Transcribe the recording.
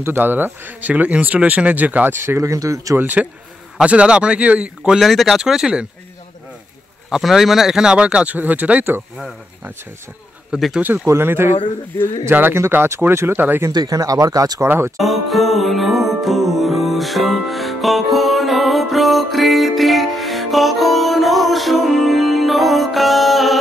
কিন্তু দাদারা সেগুলো ইনস্টলেশনের যে কাজ সেগুলো কিন্তু চলছে। আচ্ছা দাদা, আপনারা কি ওই কল্যাণীতে কাজ করেছিলেন? আপনারাই মানে এখানে আবার কাজ হচ্ছে তাই তো? আচ্ছা আচ্ছা, তো দেখতে পাচ্ছেন কল্যাণী থেকে যারা কিন্তু কাজ করেছিল তারাই কিন্তু এখানে আবার কাজ করা হচ্ছে। কখনো পুরুষ, কখনো প্রকৃতি, কখনো শূন্য।